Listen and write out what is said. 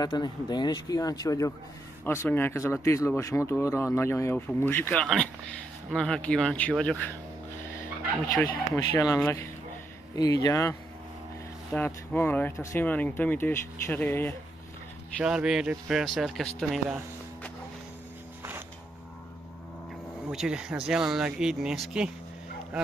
De én is kíváncsi vagyok. Azt mondják, ezzel a 10 lovas motorral nagyon jól fog muzsikálni. Na hát kíváncsi vagyok. Úgyhogy most jelenleg így áll. Tehát van rajta simmering tömítés cseréje. Sárvédőt felszerkeszteni rá. Úgyhogy ez jelenleg így néz ki.